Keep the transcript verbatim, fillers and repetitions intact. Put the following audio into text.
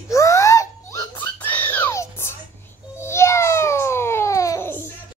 You did it! Yay!